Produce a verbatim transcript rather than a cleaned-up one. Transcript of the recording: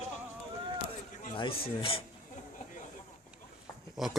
나이스네. 와.